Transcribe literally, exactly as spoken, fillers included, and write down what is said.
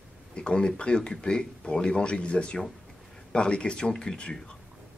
Et qu'on est préoccupé pour l'évangélisation par les questions de culture.